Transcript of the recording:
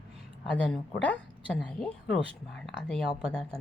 ಅದನ್ನು ಕೂಡ ಚೆನ್ನಾಗಿ ರೋಸ್ಟ್ ಮಾಡೋಣ. ಅದು ಯಾವ ಪದಾರ್ಥ.